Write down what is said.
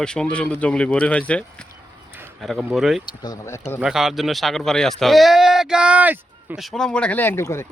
সুন্দর সুন্দর জঙ্গলি বড়ি পাইছে, এরকম বড়ই আমরা খাওয়ার জন্য সাগর পাড়ে আসতে হবে। এ গাইস, সোনাম গোটা খেলে অ্যাঙ্গেল করে।